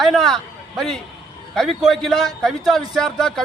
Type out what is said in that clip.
ఆయన మరి కవి కోకిల, కవితా విశారద.